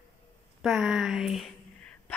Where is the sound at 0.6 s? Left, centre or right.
Centre.